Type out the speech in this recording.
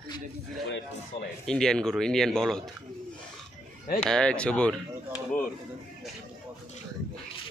Indian গরু, Indian বলদ। হ্যাঁ, ছবুর।